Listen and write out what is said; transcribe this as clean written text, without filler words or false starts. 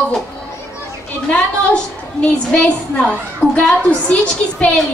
Една нощ неизвестна, когато всички спели.